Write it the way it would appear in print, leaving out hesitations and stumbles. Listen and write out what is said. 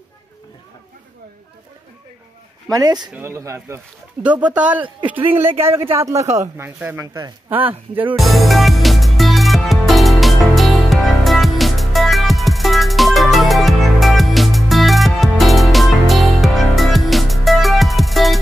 मनीष, दो बोतल स्ट्रिंग लेके आवे के चाहत लख। मांगता है, मांगता है। हाँ जरूर।